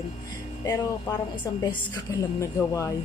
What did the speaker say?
Pero parang isang beses ko pa lang nagawa yun.